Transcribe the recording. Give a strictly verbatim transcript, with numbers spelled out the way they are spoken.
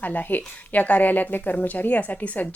आलं आहे. या कार्यालयातले कर्मचारी यासाठी सज्ज.